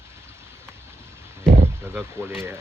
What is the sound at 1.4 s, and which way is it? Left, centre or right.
Speech, centre.